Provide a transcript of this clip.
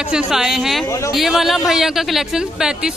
Collection आए हैं। ये वाला भैया का कलेक्शन 35।